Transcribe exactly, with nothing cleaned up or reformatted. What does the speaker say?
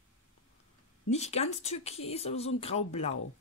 Nicht ganz türkis, aber so ein Graublau.